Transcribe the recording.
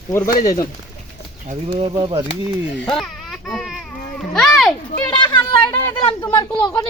ওর বাড়ি যাইতাম। আরে বাবা বাড়ি। এই এটা হাল্লা, এটা দিলাম তোমার কুলো।